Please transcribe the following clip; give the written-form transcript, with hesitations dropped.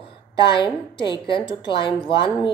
Time taken to climb 1